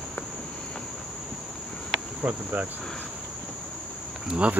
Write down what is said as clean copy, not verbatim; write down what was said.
The front and back seat. Love.